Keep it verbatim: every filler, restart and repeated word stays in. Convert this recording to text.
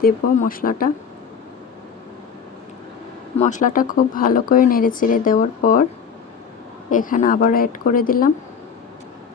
দেব মশলাটা। মশলাটা খুব ভালো করে নেড়েচেড়ে দেওয়ার পর এখানে আবার অ্যাড করে দিলাম।